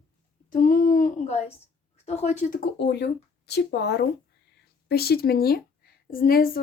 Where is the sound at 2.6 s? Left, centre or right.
Left.